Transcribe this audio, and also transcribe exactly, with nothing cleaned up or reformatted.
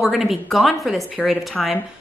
We're gonna be gone for this period of time.